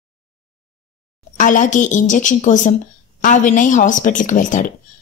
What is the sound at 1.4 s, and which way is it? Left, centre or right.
Speech, left.